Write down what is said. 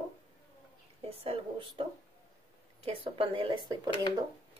Es al gusto. Queso panela estoy poniendo.